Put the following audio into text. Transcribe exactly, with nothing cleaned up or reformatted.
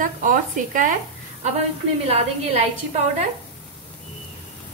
तक और सेका है। अब हम इसमें मिला देंगे इलायची पाउडर।